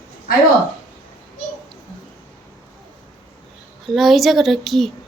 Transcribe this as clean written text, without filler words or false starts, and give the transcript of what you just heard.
আয়ো। আল্লাহ, এই জায়গাটা কি?